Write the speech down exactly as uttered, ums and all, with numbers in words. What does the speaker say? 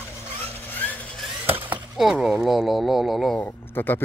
Oh là là là là là là. T'as tapé.